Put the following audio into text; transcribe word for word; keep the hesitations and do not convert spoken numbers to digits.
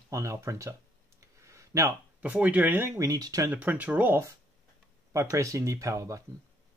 on our printer. Now, before we do anything, we need to turn the printer off by pressing the power button.